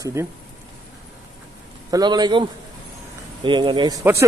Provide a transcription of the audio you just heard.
Sidin. Assalamualaikum. Ayan nga guys. What's your